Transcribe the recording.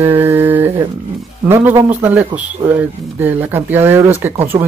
No nos vamos tan lejos de la cantidad de héroes que consumen.